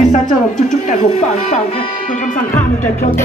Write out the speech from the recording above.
살처럼 쭉쭉 까고 빵빵해. 널 감상하는데.